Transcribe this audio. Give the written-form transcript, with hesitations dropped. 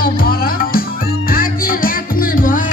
भर आधी रातमै।